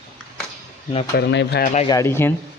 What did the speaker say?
ना प्रणय भाई आलाय गाडी घेऊन.